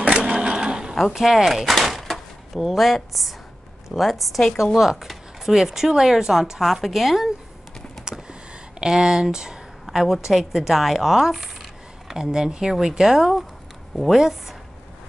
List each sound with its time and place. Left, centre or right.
0.0 s sewing machine: centre
1.1 s a woman's voice: centre
8.0 s a sound: centre
9.9 s a woman's voice: centre